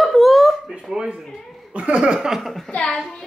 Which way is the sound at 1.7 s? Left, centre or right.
Right.